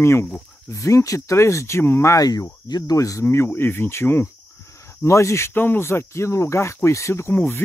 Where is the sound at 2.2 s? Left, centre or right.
Left.